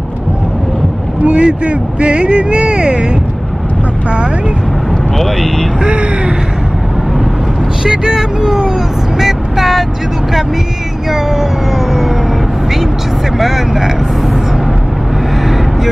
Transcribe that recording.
Muito bem, nenê. Papai. Oi. Chegamos metade do caminho. 20 semanas. E